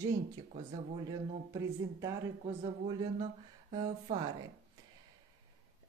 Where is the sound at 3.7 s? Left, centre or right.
Right.